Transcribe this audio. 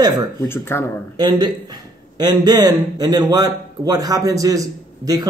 Which we kind of are. And then what happens is they come.